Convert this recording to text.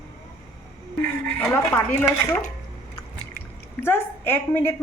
অলপ পানী লৈছোঁ, জাষ্ট 1 মিনিট।